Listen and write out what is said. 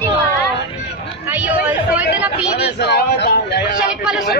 Ayun, so ito na pili ko. Actually, palusot.